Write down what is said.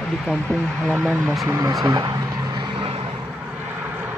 Di kampung halaman masing-masing.